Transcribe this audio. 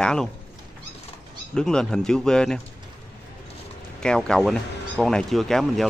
Đã luôn. Đứng lên hình chữ V nè. Cao cầu anh em. Con này chưa cá mình giao.